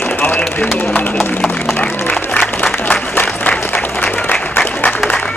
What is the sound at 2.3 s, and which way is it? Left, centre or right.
Applause, left.